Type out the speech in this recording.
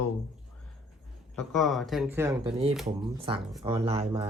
แล้วก็แท่นเครื่องตัวนี้ผมสั่งออนไลน์มา